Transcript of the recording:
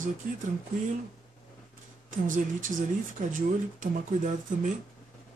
Aqui, tranquilo. Tem uns elites ali, ficar de olho, tomar cuidado também.